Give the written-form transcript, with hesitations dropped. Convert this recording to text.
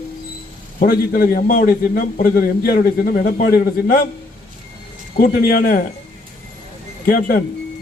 புரட்சி தலைவி அம்மாவுடைய சின்னம், புரட்சி தலைவர் எம்ஜிஆருடைய சின்னம், எடப்பாடியுடைய சின்னம், கூட்டணியான கேப்டன்.